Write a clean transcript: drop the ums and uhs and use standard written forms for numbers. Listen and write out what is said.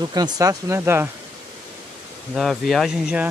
O cansaço, né, da viagem já.